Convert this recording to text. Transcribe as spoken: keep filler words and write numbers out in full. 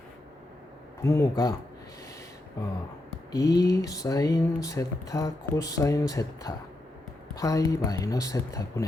분모가 어, 이 사인 세타 코사인 세타 파이 마이너스 세타 분의.